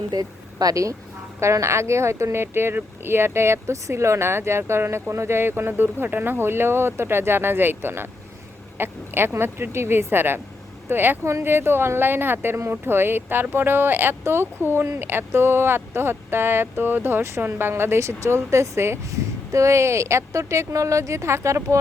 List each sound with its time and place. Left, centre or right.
0.2 s speech: right
1.4 s speech: right
18.0 s speech: right